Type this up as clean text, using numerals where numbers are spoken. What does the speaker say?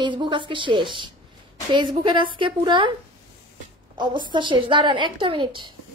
Facebook আজকে শেষ, ফেসবুকের আজকে পুরা অবস্থা শেষ। দাঁড়ান একটা মিনিট।